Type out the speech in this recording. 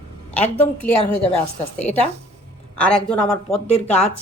একদম ক্লিয়ার হয়ে যাবে আস্তে আস্তে। এটা আর একজন আমার পদ্মের গাছ।